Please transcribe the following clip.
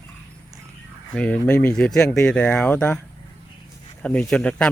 นี่ไม่มีชื่อเสียงตีแต่เอาตา ท่านมีชนรักตาม